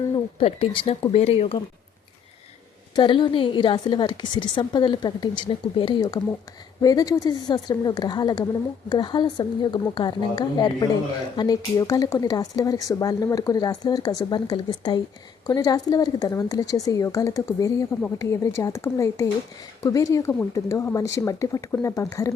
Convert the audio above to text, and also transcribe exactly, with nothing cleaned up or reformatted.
ప్రకటించిన కుబేర యోగం. త్వరలోనే ఈ రాశుల వారికి సిరి సంపదలు ప్రకటించిన కుబేర యోగము. వేద జ్యోతిష శాస్త్రంలో గ్రహాల గమనము, గ్రహాల సంయోగము కారణంగా ఏర్పడే అనేక యోగాలు కొన్ని రాశుల వారికి శుభాలను, మరికొన్ని రాశుల వారికి అశుభాన్ని కలిగిస్తాయి. కొన్ని రాశుల వారికి ధనవంతులు చేసే యోగాలతో కుబేర యోగం ఒకటి. ఎవరి జాతకంలో అయితే కుబేర యోగం ఉంటుందో ఆ మనిషి మట్టి పట్టుకున్న బంగారం.